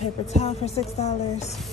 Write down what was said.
Paper towel for $6.